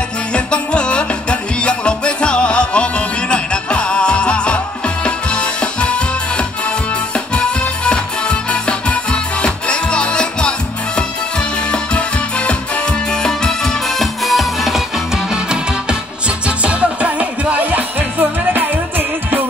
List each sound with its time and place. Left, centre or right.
0.3 s music: centre
13.9 s music: centre
16.4 s music: right